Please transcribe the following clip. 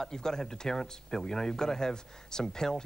You've got to have deterrence, Bill. You know, you've got to have some penalties.